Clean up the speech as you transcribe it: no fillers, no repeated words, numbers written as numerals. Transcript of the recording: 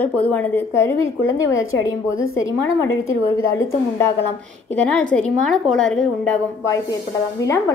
பொதுவானது. கருவில் குழந்தை வளர்ச்சி அடையும் போது செரிமான மண்டலத்தில் ஒருவித அழுத்தம் உண்டாகலாம். இதனால் செரிமான கோளாறுகள் உண்டாகும் வாய்ப்பு ஏற்படலாம். விளாம்பழம்.